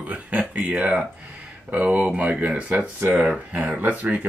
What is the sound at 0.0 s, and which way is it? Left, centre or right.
Speech, centre.